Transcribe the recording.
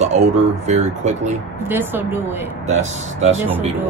The odor very quickly. This will do it. That's gonna be the one.